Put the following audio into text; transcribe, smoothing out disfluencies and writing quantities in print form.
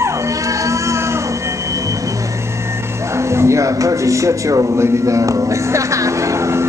Yeah, I heard you shut your old lady down.